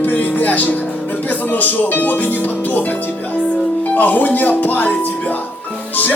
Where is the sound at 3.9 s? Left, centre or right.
Left.